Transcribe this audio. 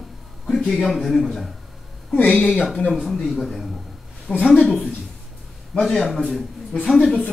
그렇게 얘기하면 되는 거잖아. 그럼 AA 약분하면 3대 2가 되는 거고. 그럼 상대도수지. 맞아요, 안 맞아요? 상대도수.